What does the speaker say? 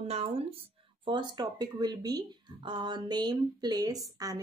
Pronouns. First topic will be name, place, animal.